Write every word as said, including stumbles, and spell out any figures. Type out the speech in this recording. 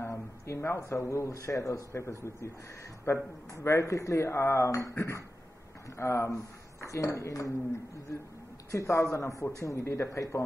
Um, email, so we'll share those papers with you. But very quickly, um, um, in, in two thousand fourteen, we did a paper.